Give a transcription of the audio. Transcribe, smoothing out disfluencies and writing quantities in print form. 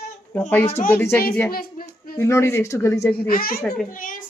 ಯಪ್ಪ, ಎಷ್ಟು ಗಲೀಜಾಗಿದೆಯಾ. ಇಲ್ಲಿ ನೋಡಿ, ಇದು ಎಷ್ಟು ಗಲೀಜಾಗಿದೆ, ಎಷ್ಟು ಸೆಕೆ.